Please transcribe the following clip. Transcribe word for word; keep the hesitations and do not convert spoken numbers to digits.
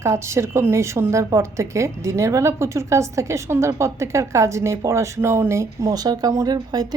কাজ সেরকম নেই সন্ধ্যার পর থেকে। দিনের বেলা প্রচুর কাজ থাকে, সন্ধ্যার পর থেকে আর কাজ নেই, পড়াশোনাও নেই। মশার কামড়ের ভয়তে।